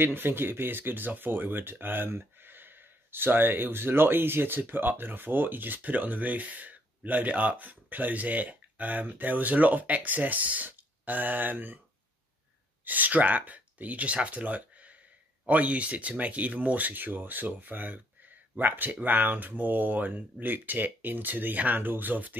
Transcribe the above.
Didn't think it would be as good as I thought it would. So it was a lot easier to put up than I thought. You just put it on the roof, load it up, close it. There was a lot of excess strap that you just have to, like, I used it to make it even more secure, sort of wrapped it round more and looped it into the handles of